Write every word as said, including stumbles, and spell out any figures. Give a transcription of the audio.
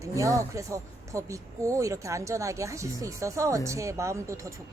예. 그래서 더 믿고 이렇게 안전하게 하실 수 있어서 예. 제 마음도 더 좋고.